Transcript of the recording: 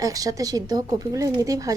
একসাথে সিদ্ধ হোক কপিগুলো, এমনিতেই ভাজা।